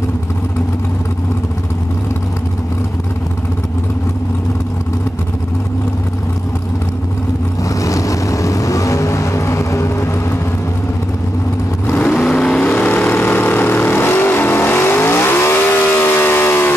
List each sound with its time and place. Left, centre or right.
7.6 s vehicle: left
12.0 s vehicle: centre
12.6 s vehicle: left